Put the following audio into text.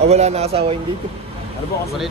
Ah, wala na asawa yung dito. Ano ba kasi?